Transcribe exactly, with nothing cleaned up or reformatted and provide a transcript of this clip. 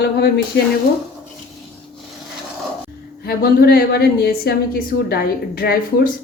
ভালোভাবে মিশিয়ে নেব। হ্যাঁ বন্ধুরা, এবারে নিয়েছি আমি কিছু dry dry fruits.